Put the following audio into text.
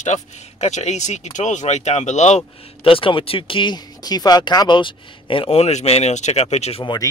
Stuff. Got your AC controls right down below. Does come with two key fob combos, and owner's manuals. Check out pictures for more details.